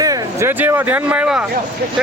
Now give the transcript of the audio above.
જે જે એવા ધ્યાનમાં આવ્યા.